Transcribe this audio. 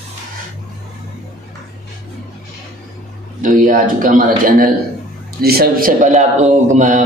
तो ये आ चुका हमारा चैनल जी। सबसे पहले आपको मैं